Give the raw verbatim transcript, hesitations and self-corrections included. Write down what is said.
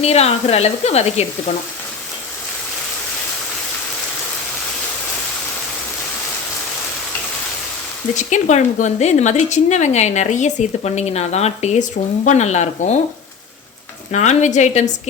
நீரம் ஆகிற அளவுக்கு வதக்கி எடுத்துக்கணும். இந்த சிக்கன் குழம்புக்கு வந்து இந்த மாதிரி சின்ன வெங்காயம் நிறைய சேர்த்து பண்ணிங்கன்னா தான் டேஸ்ட் ரொம்ப நல்லாயிருக்கும். நான்வெஜ் ஐட்டம்ஸ்க்கு.